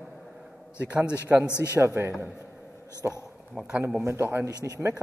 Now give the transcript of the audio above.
Sie kann sich ganz sicher wähnen. Ist doch, man kann im Moment doch eigentlich nicht meckern.